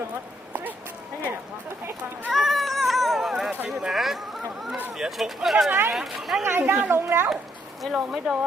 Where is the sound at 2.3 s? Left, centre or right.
Centre.